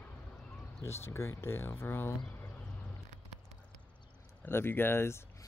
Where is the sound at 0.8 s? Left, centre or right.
Left.